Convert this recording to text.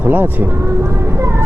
খোলা আছে?